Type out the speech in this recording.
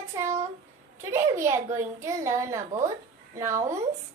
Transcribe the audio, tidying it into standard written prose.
Channel. Today we are going to learn about nouns.